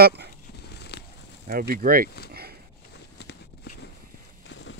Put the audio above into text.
Up. That would be great.